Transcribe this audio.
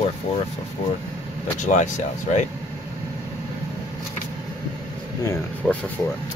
4 for 4, the July sales, right? Yeah, 4 for 4.